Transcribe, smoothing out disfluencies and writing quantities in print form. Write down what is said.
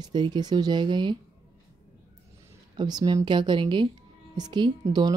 इस तरीके से हो जाएगा ये। अब इसमें हम क्या करेंगे, इसकी दोनों।